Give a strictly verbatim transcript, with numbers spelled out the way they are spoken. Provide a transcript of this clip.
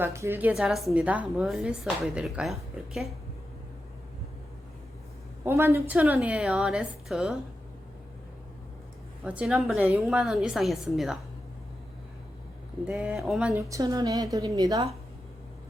길게 자랐습니다. 멀리서 보여드릴까요? 이렇게 오만 육천 원이에요. 레스트. 어, 지난번에 육만 원 이상 했습니다. 근데 오만 육천 원에 드립니다.